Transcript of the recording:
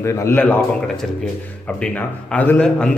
நல்ல லாபம் கிடச்சிருக்கு அப்படின்னா அதில் அந்த